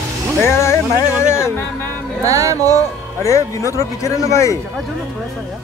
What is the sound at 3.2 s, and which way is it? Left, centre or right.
Speech, left.